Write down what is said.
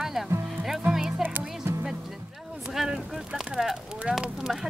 العالم، راهو فما ياسر حوايج تبدلت. راهو صغار الكل تقرا، وراهو فما.